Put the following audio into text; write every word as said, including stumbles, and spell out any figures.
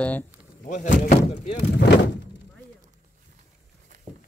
No, ese no el pie.